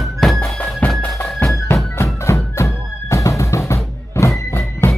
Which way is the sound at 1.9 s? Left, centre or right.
Left.